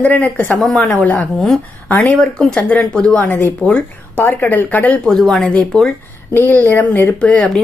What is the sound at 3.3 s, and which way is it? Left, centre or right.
Speech, left.